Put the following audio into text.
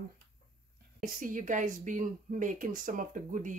I see you guys been making some of the goodies.